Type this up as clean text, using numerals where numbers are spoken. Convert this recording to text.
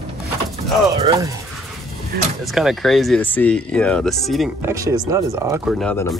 All right. It's kind of crazy to see, you know, the seating. Actually, it's not as awkward now that I'm